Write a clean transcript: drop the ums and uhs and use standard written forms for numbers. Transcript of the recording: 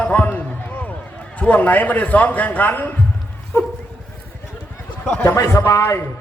ธอน ช่วงไหนไม่ได้ซ้อมแข่งขัน จะไม่สบาย